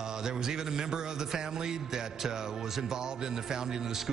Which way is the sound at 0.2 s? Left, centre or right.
Centre.